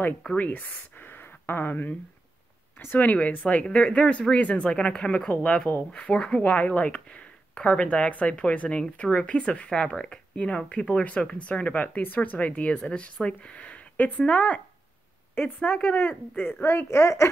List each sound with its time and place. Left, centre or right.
0.4 s speech: left
16.6 s a woman's voice: left